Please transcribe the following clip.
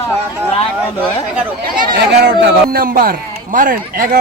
11টা number মারেন। 11।